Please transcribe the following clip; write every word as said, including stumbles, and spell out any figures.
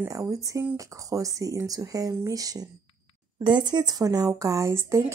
Awaiting Kgosi into her mission. That's it for now, guys. Thank